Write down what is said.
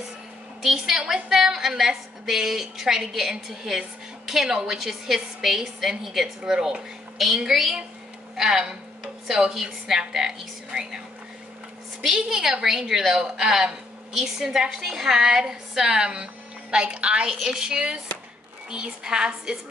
Decent with them unless they try to get into his kennel, which is his space, and he gets a little angry. So he snapped at Easton right now. Speaking of Ranger though, Easton's actually had some like eye issues these past, it's